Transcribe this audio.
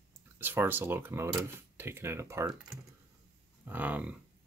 As far as the locomotive, taking it apart,